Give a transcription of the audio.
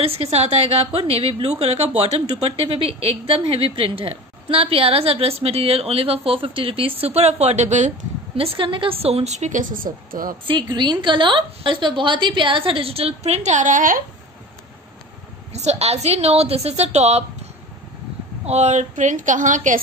इसके साथ आएगा आपको navy blue colour का बॉटम, दुपट्टे पे भी एकदम हैवी प्रिंट है। इतना प्यारा सा dress material only for 450 rupees, super affordable. Miss करने का सोच भी कैसे सकते हो आप। सी ग्रीन कलर और इस पर बहुत ही प्यारा सा डिजिटल प्रिंट आ रहा है। So as you know this is the top और प्रिंट कहाँ कैसे।